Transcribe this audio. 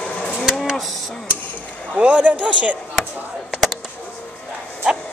Awesome. Whoa, don't touch it. Up.